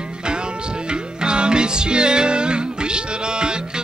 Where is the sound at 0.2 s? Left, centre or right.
Right.